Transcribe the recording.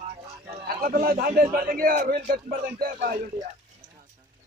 అట్ల పిల్ల దాంట్లో వేసి పెడతాం, రొయ్యలు కట్టి పెడదంటే.